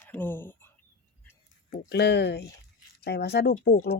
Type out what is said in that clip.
นี่ ปลูกเลย ใส่วัสดุปลูกลง